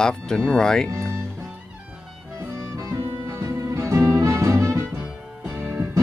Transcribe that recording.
Left and right.